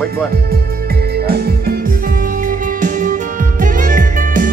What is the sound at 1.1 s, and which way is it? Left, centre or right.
Music, right.